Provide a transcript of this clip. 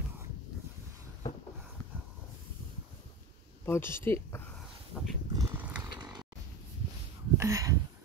Pa hoćeš ti?